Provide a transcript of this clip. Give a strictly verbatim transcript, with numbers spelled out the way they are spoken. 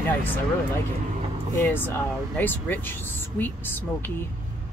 Nice, I really like it. It is uh, nice, rich, sweet, smoky.